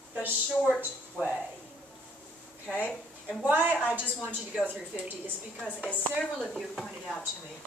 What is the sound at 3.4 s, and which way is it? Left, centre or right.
A woman's voice, right.